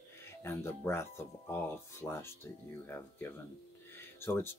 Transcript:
and the breath of all flesh that you have given. So it's